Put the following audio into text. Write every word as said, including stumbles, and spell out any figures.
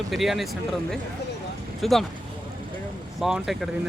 Biryani centre ఉంది, చూద్దాం బాగుంటాయి ఇక్కడ తినే.